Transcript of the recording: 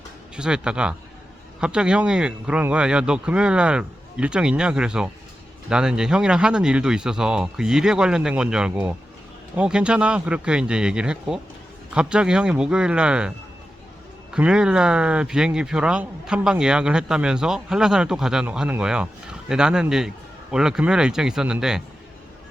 취소했다가 갑자기 형이 그러는 거야. 야, 너 금요일 날 일정 있냐? 그래서 나는 이제 형이랑 하는 일도 있어서 그 일에 관련된 건 줄 알고 어, 괜찮아, 그렇게 이제 얘기를 했고, 갑자기 형이 목요일 날 금요일 날 비행기 표랑 탐방 예약을 했다면서 한라산을 또 가자 하는 거예요. 근데 나는 이제 원래 금요일 날 일정이 있었는데.